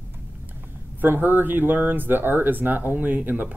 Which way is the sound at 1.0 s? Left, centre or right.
Right.